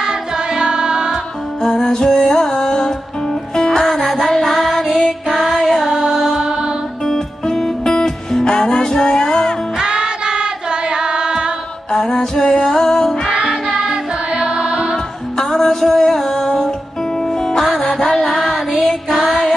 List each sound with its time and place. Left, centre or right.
0.0 s music: centre
1.8 s music: centre
6.4 s music: right
7.1 s music: centre
9.8 s music: centre
11.9 s music: centre
14.3 s music: centre
15.3 s music: centre